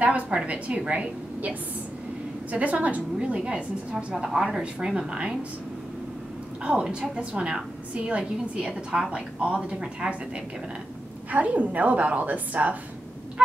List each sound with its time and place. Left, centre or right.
0.0 s a woman's voice: right
3.2 s a woman's voice: centre
6.6 s a woman's voice: centre
8.6 s a woman's voice: centre
11.2 s a woman's voice: right